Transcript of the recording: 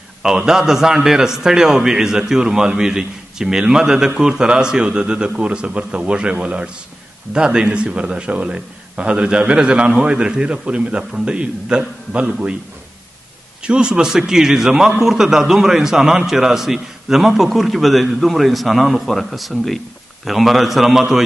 او دا د ځان ډېره ستړیا او بې عزتي ور معلومېږي چې مېلمه د ده کور ته راسي او د ده د کوره څخه برته وږی ولاړ سي، دا دی نسي برداشولای. نو حضرت جابر رضی الله عنه وایي، تر ډېره پورې مې دا پونډۍ در بل ګوي چې اوس به څه کېږي، زما کور ته دا دومره انسانان چې راسي، زما په کور کې به د دومره انسانانو خوراکه څنګه وي؟ پیغمبر علیه السلام ماته وایي.